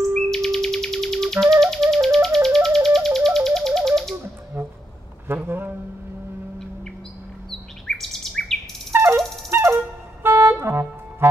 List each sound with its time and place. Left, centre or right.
0.1 s music: centre
4.6 s music: right
5.3 s a sound: right
7.8 s bird: centre
8.9 s dog: right
10.2 s music: right